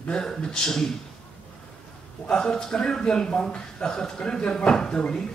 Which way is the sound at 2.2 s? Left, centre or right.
Centre.